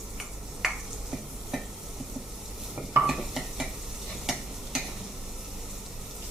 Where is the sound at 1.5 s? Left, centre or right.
Centre.